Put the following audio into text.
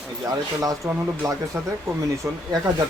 এই যে আরেকটা লাস্ট ওয়ান হলো ব্ল্যাকের সাথে কম্বিনেশন, 1000।